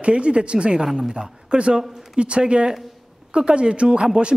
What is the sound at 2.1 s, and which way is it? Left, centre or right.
Speech, right.